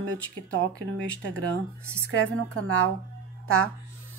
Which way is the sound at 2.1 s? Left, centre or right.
Right.